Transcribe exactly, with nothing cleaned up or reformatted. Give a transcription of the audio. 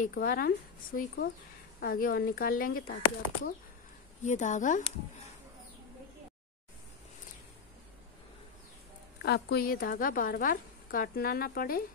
एक बार हम सुई को आगे और निकाल लेंगे ताकि आपको ये धागा आपको ये धागा बार बार काटना ना पड़े।